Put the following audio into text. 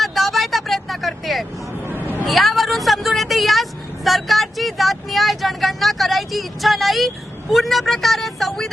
दाबायचा प्रयत्न करते. यावरून समजून येते, या सरकारची जातनिहाय जनगणना करायची इच्छा नाही. पूर्ण प्रकारे संविधान.